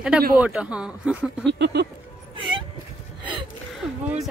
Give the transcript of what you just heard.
ଏଟା ବୋଟ, ହଁ।